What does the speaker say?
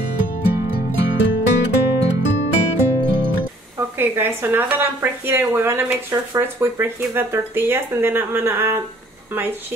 Okay guys, so now that I'm preheated, we're gonna make sure first we preheat the tortillas, and then I'm gonna add my cheese.